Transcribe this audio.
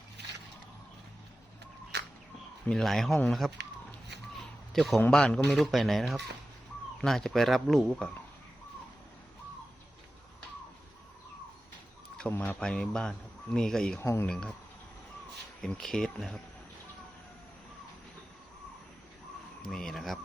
มีหลายห้องนะครับ เจ้าของบ้านก็ไม่รู้ไปไหนนะครับ น่าจะไปรับลูกหรือเปล่า เข้ามาภายในบ้านครับ นี่ก็อีกห้องหนึ่งครับ เป็นเคสนะครับ นี่นะครับ